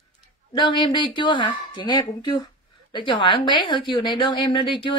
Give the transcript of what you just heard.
Đơn em đi chưa hả? Chị nghe cũng chưa. Để cho hỏi con bé thử chiều nay đơn em nó đi chưa.